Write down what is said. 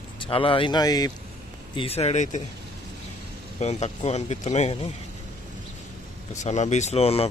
చాలా అయినా ఈ సైడ్ అయితే కొంచెం తక్కువ అనిపిస్తున్నాయి, కానీ సనా బీచ్లో ఉన్న.